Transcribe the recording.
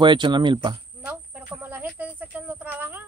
Fue hecho en la milpa. No, pero como la gente dice que él no trabaja.